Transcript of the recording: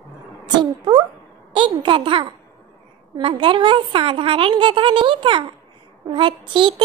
चिंपू एक गधा, मगर वह साधारण गधा नहीं था। वह चीते।